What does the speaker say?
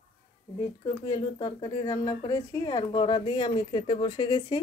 বিটকপি আলুর তরকারি রান্না করেছি আর বড়া দিয়ে আমি খেতে বসে গেছি।